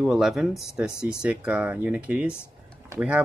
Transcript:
211s, the Seasick Unikitties. We have